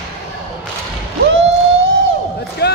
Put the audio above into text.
Let's go!